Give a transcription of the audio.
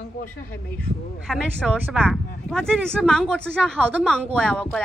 芒果是还没熟，还没熟是吧？哇，这里是芒果之乡，好多芒果呀！我过来。